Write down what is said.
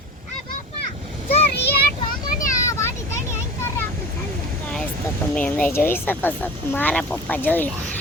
આ બાપા જો રિયા તો અમને આ વાડી તણી અહીં કરે આપણે ચાલીએ. ગાઈસ, તો તમે અંદર જોઈ શકો છો, તો મારા પપ્પા જોઈ લો.